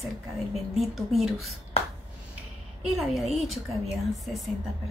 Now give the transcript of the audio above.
Acerca del bendito virus. Y le había dicho que habían 60 personas.